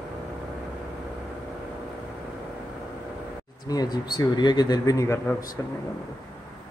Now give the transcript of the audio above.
इतनी अजीब सी हो रही है कि दिल भी नहीं कर रहा कुछ करने का मेरा।